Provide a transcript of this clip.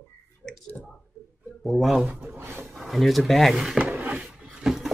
Oh wow. And here's a bag.